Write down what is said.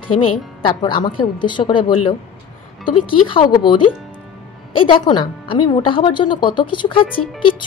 থেমে তারপর আমাকে উদ্দেশ্য করে বলল, তুমি কি খাও গো বৌদি? এই দেখো না, আমি মোটা হবার জন্য কত কিছু খাচ্ছি, কিচ্ছু।